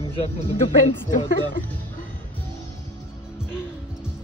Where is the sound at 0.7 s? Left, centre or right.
Centre.